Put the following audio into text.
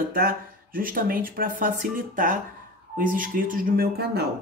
Tá? Justamente para facilitar os inscritos do meu canal.